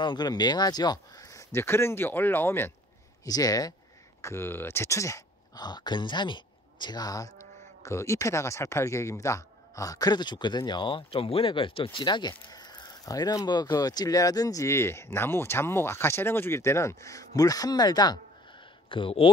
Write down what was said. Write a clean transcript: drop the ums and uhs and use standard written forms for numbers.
그런 맹아죠. 이제 그런 게 올라오면 이제 그 제초제, 근사미 제가 그 잎에다가 살포할 계획입니다. 그래도 죽거든요. 좀 원액을 좀 진하게, 이런 뭐 그 찔레라든지 나무, 잡목, 아카시아 이런 거 죽일 때는 물 한 말당 그